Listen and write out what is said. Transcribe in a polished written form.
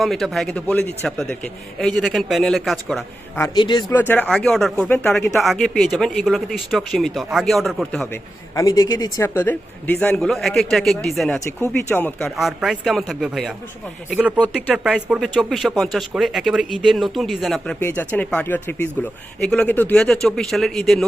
এটা ভাই কিন্তু বলে দিচ্ছে আপনাদেরকে। এই যে দেখেন প্যানেলে কাজ করা। আর এই ড্রেসগুলো যারা আগে অর্ডার করবেন তারা কিন্তু আগে পেয়ে যাবেন। এগুলো কিন্তু স্টক সীমিত, আগে অর্ডার করতে হবে। আমি দেখিয়ে দিচ্ছি আপনাদের ডিজাইনগুলো, এক একটা এক এক ডিজাইন আছে, খুবই চমৎকার। আর প্রাইস কেমন থাকবে ভাইয়া? এগুলো প্রত্যেকটার প্রাইস পড়বে 2450 করে। একেবারে ঈদের নতুন ডিজাইন আপনারা পেয়ে যাচ্ছেন এই party wear three পিসগুলো। এগুলো কিন্তু 2024 সালের ঈদের।